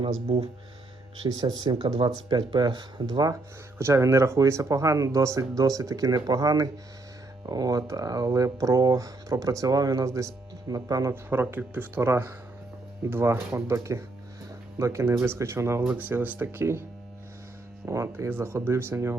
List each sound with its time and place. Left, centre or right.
1.4 s speech: right
2.0 s speech: right
3.8 s speech: right
11.1 s speech: right
15.9 s speech: right
17.8 s speech: right